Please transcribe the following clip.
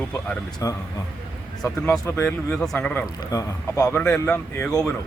Group ആരംഭിച്ചത്. സത്യൻ മാസ്റ്ററുടെ പേരിൽ വിവിധ സംഘടനകളുണ്ട്. അപ്പോൾ അവരുടെ എല്ലാം ഏകോപനവും.